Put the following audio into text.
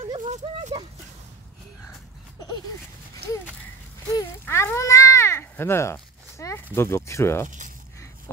여기 벗어나자. 아로나. 해나야, 응? 너 몇 킬로야?